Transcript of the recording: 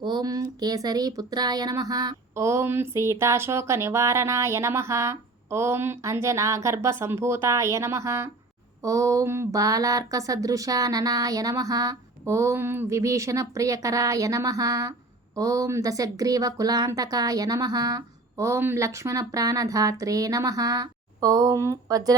ఓం కేసరీపుత్రాయ నమః. ఓం సీతాశోకనివారణాయ నమః. ఓం అంజనాగర్భసంభూతాయ నమః. ఓం బాలార్కసదృశాననాయ నమః. ఓం విభీషణప్రియకరాయ నమః. ఓం దశగ్రీవకులాంతకాయ నమః. ఓం లక్ష్మణప్రాణధాత్రే నమః. ఓం వజ్ర.